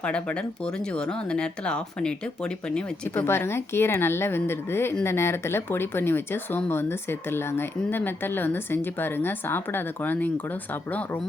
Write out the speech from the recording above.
படபடன்னு பொரிஞ்சு வரும். அந்த நேரத்தில் ஆஃப் பண்ணிவிட்டு பொடி பண்ணி வச்சு இப்போ பாருங்கள், கீரை நல்லா வெந்துடுது. இந்த நேரத்தில் பொடி பண்ணி வச்ச சோம்பை வந்து சேர்த்துடலாங்க. இந்த மெத்தடில் வந்து செஞ்சு பாருங்கள். சாப்பிடாத குழந்தைங்க கூட சாப்பிடும். ரொம்ப.